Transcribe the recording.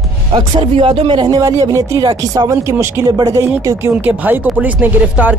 अक्सर विवादों में रहने वाली अभिनेत्री राखी सावंत की मुश्किलें बढ़ गई हैं, क्योंकि उनके भाई को पुलिस ने गिरफ्तार।